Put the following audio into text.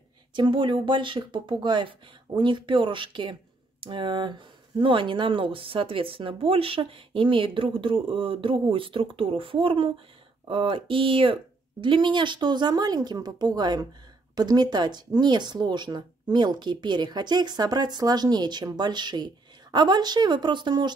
Тем более у больших попугаев, у них перышки, ну, они намного, соответственно, больше, имеют другую структуру, форму. И для меня, что за маленьким попугаем подметать несложно мелкие перья, хотя их собрать сложнее, чем большие. А большие вы просто можете